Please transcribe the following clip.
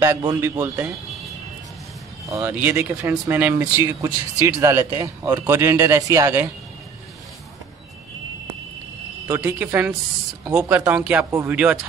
Backbone भी बोलते हैं। और ये देखिए फ्रेंड्स, मैंने मिर्ची के कुछ सीड्स डाले थे और कोरिएंडर ऐसे ही आ गए। तो ठीक है फ्रेंड्स, होप करता हूँ कि आपको वीडियो अच्छा।